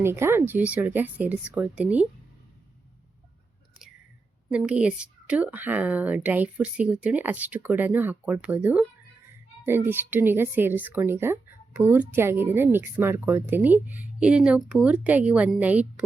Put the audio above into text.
ಈಗ ಜ್ಯೂಸ್ ಒಳಗೆ ಸೇರಿಸ್ಕೊಳ್ತೀನಿ. ನಮಗೆ ಎಷ್ಟು ಡ್ರೈ ಫ್ರೂಟ್ಸ್ ಸಿಗುತ್ತೆ ಅಷ್ಟು ಕೂಡ ಹಾಕ್ಕೊಳ್ಬೋದು. ನಾನು ಇಷ್ಟು ಈಗ ಸೇರಿಸ್ಕೊಂಡೀಗ ಪೂರ್ತಿಯಾಗಿ ಇದನ್ನು ಮಿಕ್ಸ್ ಮಾಡ್ಕೊಳ್ತೀನಿ. ಇದು ನಾವು ಪೂರ್ತಿಯಾಗಿ ಒಂದು ನೈಟ್.